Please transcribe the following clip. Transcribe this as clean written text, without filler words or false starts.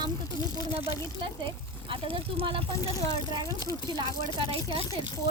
तर तुम्ही पूर्ण बघितलंच आहे. आता जर तुम्हाला पण जर ड्रॅगन फ्रूटची लागवड करायची असेल.